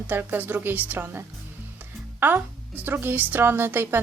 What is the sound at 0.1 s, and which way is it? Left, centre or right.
Speech, right.